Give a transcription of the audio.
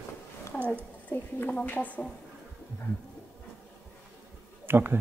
Ale w tej chwili nie mam czasu. Okej.